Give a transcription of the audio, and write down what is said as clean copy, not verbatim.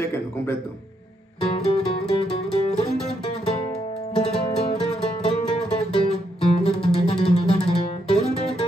Chéquenlo completo.